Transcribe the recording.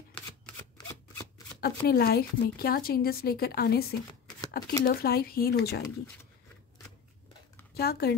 अपने लाइफ में क्या चेंजेस लेकर आने से आपकी love life heal हो जाएगी, क्या करना।